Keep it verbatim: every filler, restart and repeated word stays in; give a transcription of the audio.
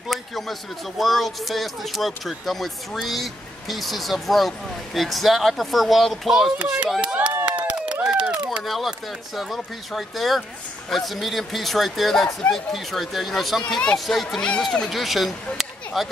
Blink, you'll miss it. It's the world's fastest rope trick done with three pieces of rope. Exact. I prefer wild applause to stunned silence. Wait, there's more. Now look, that's a little piece right there. That's the medium piece right there. That's the big piece right there. You know, some people say to me, Mister Magician, I